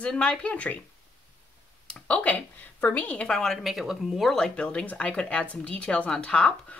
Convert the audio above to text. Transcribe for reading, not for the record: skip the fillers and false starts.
In my pantry. Okay, for me, if I wanted to make it look more like buildings, I could add some details on top,